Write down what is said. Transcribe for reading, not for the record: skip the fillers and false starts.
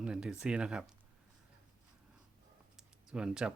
เน้นที่4นะครับ ส่วนจับ